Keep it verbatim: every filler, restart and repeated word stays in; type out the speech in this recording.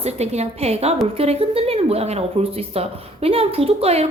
땐 그냥 배가 물결에 흔들리는 모양이라고 볼 수 있어요. 왜냐하면 부둣가에.